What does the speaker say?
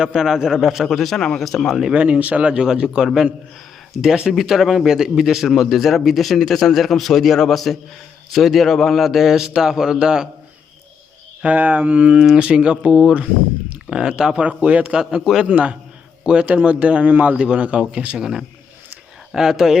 আপনারা যারা ব্যবসা করতে চান আমার কাছে মাল নেবেন, ইনশাল্লাহ যোগাযোগ করবেন। দেশের ভিতরে এবং বিদেশের মধ্যে। যারা বিদেশে নিতে চান, যেরকম সৌদি আরব আছে, সৌদি আরব, বাংলাদেশ, তারপর হ্যাঁ সিঙ্গাপুর, তারপরে কুয়েত, কুয়েত না, কুয়েতের মধ্যে আমি মাল দিব না কাউকে সেখানে। তো।